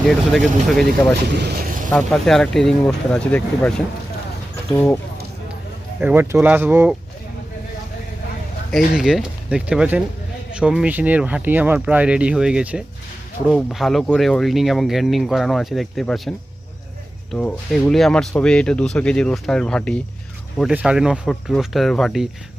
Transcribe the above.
150 থেকে 200 KG capacity. তার পাশে আর একটি রিং রোস্টার আছে, দেখতে পাচ্ছেন। তো একবার চলে আসবো এইদিকে, দেখতে পাচ্ছেন সব মেশিনের ভাটি আমার প্রায় রেডি হয়ে গেছে, পুরো ভালো করে ওয়েল্ডিং এবং গ্যান্ডিং করানো আছে, দেখতে পাচ্ছেন। তো এগুলি আমার সবে, এটা 200 কেজি রোস্টারের ভাটি, ওটা 9.5 ফুট রোস্টারের ভাটি।